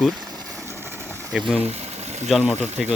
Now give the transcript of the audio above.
এবং জল মোটর থেকে।